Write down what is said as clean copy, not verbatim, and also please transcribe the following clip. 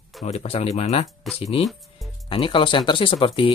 Mau dipasang di mana? Di sini. Nah, ini kalau senter sih seperti